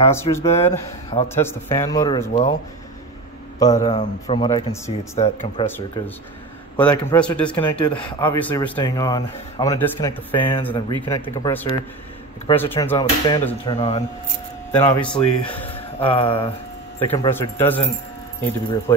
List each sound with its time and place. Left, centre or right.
0.0 s speech: centre
3.5 s speech: centre
5.7 s speech: centre
14.7 s speech: centre
15.7 s speech: centre
17.3 s speech: centre